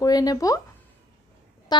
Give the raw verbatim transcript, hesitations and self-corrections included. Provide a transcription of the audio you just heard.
করে নেব।